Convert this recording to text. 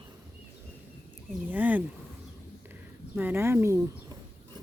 Ayan. Maraming.